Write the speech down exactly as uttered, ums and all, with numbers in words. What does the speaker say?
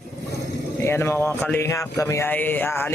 Ayan mga kalingap, kami ay aalis.